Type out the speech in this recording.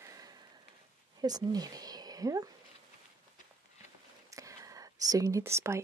It's nearly here. So you need this by